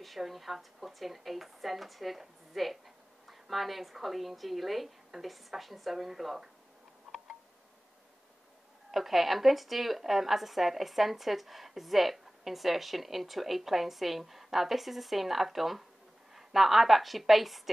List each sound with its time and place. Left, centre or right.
0.0 s a woman's voice: centre
7.1 s tick: centre
8.9 s a woman's voice: centre